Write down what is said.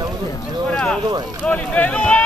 Soli 3, 2!